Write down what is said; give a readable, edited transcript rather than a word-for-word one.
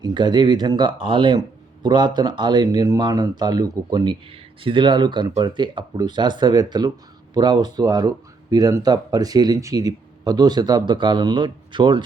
ఇంకా అదేవిధంగా ఆలయం పురాతన ఆలయ నిర్మాణం తాలూకు కొన్ని శిథిలాలు కనపడితే అప్పుడు శాస్త్రవేత్తలు, పురావస్తు వారు వీరంతా పరిశీలించి ఇది 10వ శతాబ్ద కాలంలో చోళ.